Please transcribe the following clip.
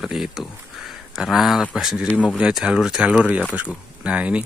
Seperti itu. Karena lebah sendiri mempunyai jalur-jalur ya bosku. Nah ini.